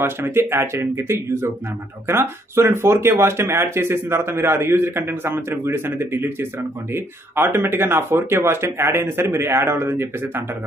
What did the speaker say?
Watch time అయితే add చేయడానికి అయితే యూజ్ అవుతుంది అనమాట. ఓకేనా? సో నేను 4K watch time add చేసేసిన తర్వాత మీరు ఆ రీయూజ్డ్ కంటెంట్ సంబంధించిన వీడియోస్ అనేది డిలీట్ చేశారు అనుకోండి, ఆటోమేటిక్గా నా 4K watch time add అయినా సరే మీరు యాడ్ అవ్వలేదని చెప్పేసి అయితే అంటారు.